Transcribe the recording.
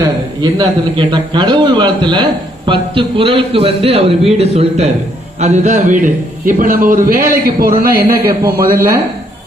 என்னதுன்னு கேட்டா கடவுள் வாழ்த்துல 10 குறளுக்கு வந்து அவர் வீடு சொல்லிட்டாரு. அதுதான் வீடு. இப்ப நம்ம ஒரு வேலைக்கு போறோம்னா என்ன கேட்போம் முதல்ல?